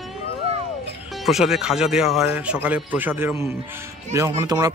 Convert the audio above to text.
প্রসাদে খাজা দেওয়া হয় সকালে। প্রসাদের যেমন ওখানে তোমরা।